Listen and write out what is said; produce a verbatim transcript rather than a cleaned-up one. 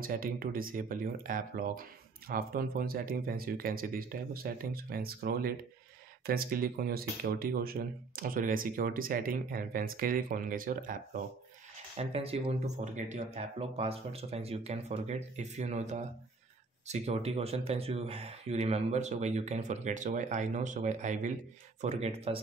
Setting to disable your app lock. After on phone setting, friends, you can see this type of settings. When scroll it, friends, click on your security question, oh sorry guys, security setting, and friends, click on guys your app lock. And friends, you want to forget your app lock password, so friends, you can forget if you know the security question, friends, you you remember, so you can forget. So I, I know, so I, I will forget first.